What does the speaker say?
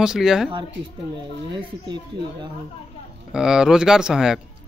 लिया है? हर किस्त में यही सेक्रेटरी रहा हूँ। रोजगार सहायक।